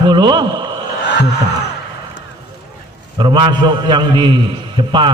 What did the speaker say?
Juta. Termasuk yang di Jepang.